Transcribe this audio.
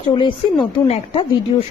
চলে এসেছি নতুন একটা ভিডিও।